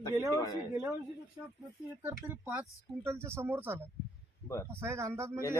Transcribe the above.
गेल्या वर्षीपेक्षा प्रति एकर तरी 5 क्विंटलच्या समोर चालला असा एक अंदाज म्हणजे.